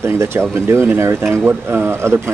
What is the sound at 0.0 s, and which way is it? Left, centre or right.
Speech, right.